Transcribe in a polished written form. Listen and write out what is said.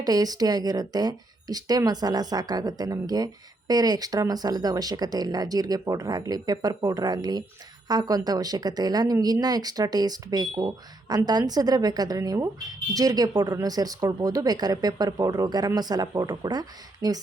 ಟೇಸ್ಟಿಯಾಗಿರುತ್ತೆ. ಇಷ್ಟೇ ಮಸಾಲ ಸಾಕಾಗುತ್ತೆ ನಮಗೆ, ಬೇರೆ ಎಕ್ಸ್ಟ್ರಾ ಮಸಾಲದ ಅವಶ್ಯಕತೆ ಇಲ್ಲ. ಜೀರಿಗೆ ಪೌಡ್ರ್ ಆಗಲಿ, ಪೆಪ್ಪರ್ ಪೌಡ್ರ್ ಆಗಲಿ ಹಾಕೋಂಥ ಅವಶ್ಯಕತೆ ಇಲ್ಲ. ನಿಮ್ಗೆ ಇನ್ನೂ ಎಕ್ಸ್ಟ್ರಾ ಟೇಸ್ಟ್ ಬೇಕು ಅಂತ ಅನಿಸಿದ್ರೆ ಬೇಕಾದರೆ ನೀವು ಜೀರಿಗೆ ಪೌಡ್ರನ್ನು ಸೇರಿಸ್ಕೊಳ್ಬೋದು. ಬೇಕಾದ್ರೆ pepper powder, garam masala powder ಕೂಡ ನೀವು.